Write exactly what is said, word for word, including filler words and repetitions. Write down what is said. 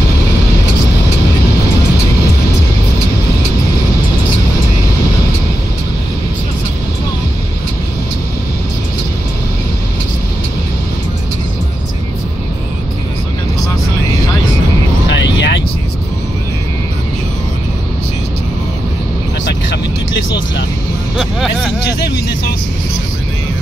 Aïe aïe. Ah, t'as cramé toutes les sauces là. Eh, c'est une diesel ou une essence?